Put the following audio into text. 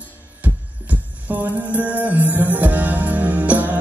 ฝนเริ่มพรำพรำ